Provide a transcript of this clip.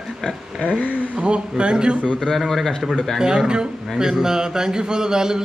അപ്പോൾ thank you. സൂത്രധാരൻ കുറെ കഷ്ടപ്പെട്ടു. Thank you. Thank you. പിന്നെ thank you for the valuable.